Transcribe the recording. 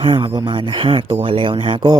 5 มาประมาณ 5 ตัวแล้วนะฮะก็